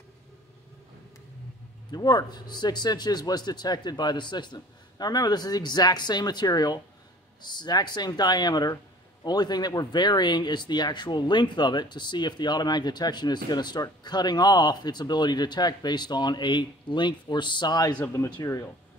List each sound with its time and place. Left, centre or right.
1.9 s speech: left
18.0 s speech: left